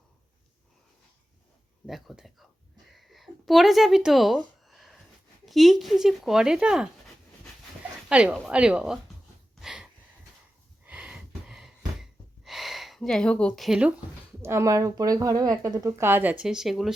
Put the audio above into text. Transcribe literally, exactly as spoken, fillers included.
দেখো দেখো, পড়ে যাবি তো, কি কি যে করে না। আরে বাবা, আরে বাবা। যাই হোক, ও খেলুক। আমার উপরে ঘরেও একটা দুটো কাজ আছে, সেগুলো।